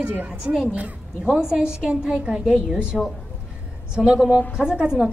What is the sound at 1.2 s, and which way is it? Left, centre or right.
A woman's voice, centre.